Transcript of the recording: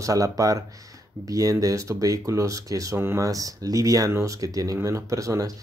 A la par bien de estos vehículos que son más livianos, que tienen menos personas.